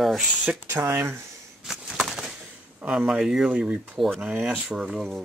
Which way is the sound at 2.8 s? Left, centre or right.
Centre.